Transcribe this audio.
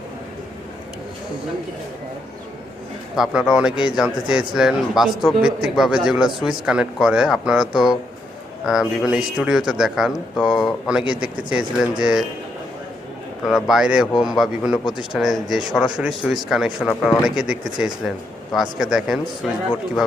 তো আপনারা অনেকেই জানতে চেয়েছিলেন বাস্তব ভিত্তিকভাবে যেগুলো সুইচ কানেক্ট করে, আপনারা তো বিভিন্ন স্টুডিওতে দেখান, তো অনেকেই দেখতে চেয়েছিলেন যে আপনারা বাইরে হোম বা বিভিন্ন প্রতিষ্ঠানে যে সরাসরি সুইচ কানেকশন আপনারা অনেকেই দেখতে চেয়েছিলেন। তো আজকে দেখেন সুইচ বোর্ড কীভাবে।